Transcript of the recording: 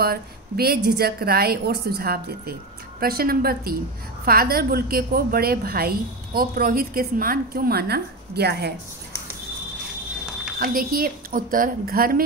पर बेझिझक राय और सुझाव देते। प्रश्न नंबर 3, फादर बुल्के को बड़े भाई और पुरोहित के समान क्यों माना गया है? अब देखिए उत्तर, घर में।